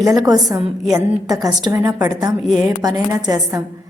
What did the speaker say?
పిల్లల కోసం ఎంత కష్టమైనా పడతాం, ఏ పనైనా చేస్తాం.